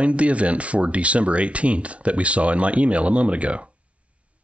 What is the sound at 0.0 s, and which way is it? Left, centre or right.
Speech, right.